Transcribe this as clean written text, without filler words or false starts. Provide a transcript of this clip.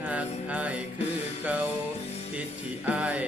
ฮักอ้ายคือเก่า ผิดที่อ้าย